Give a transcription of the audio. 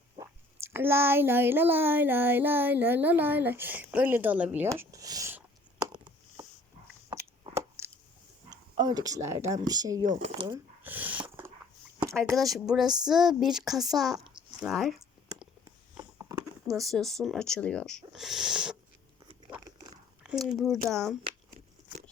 Lay lay lay lay lay lay lay lay lay lay. Böyle de olabiliyor. Oradakilerden bir şey yoktu. Arkadaşlar, burası bir kasa var. Basıyorsun, açılıyor. Burada.